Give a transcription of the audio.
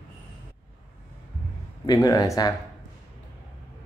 Bên cái đoạn này sang.